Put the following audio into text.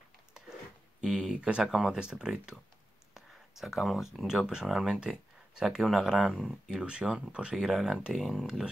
¿Y qué sacamos de este proyecto? Sacamos, yo personalmente, saqué una gran ilusión por seguir adelante en los